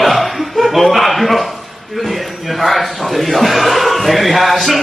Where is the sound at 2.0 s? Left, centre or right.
Centre.